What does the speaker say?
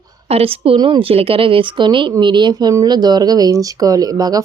అర స్పూను జీలకర్ర వేసుకొని మీడియం ఫ్లేమ్లో దోరగా వేయించుకోవాలి. బాగా.